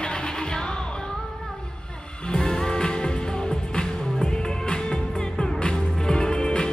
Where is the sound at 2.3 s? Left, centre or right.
Centre.